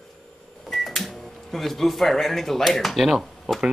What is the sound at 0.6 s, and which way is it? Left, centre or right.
Speech, centre.